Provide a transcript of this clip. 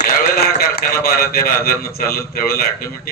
ज्यावेळेला हा कारखाना 12-13 हजार न चालेल, त्यावेळेला ऑटोमॅटिक.